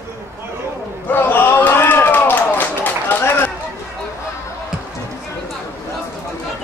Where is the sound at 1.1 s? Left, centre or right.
Left.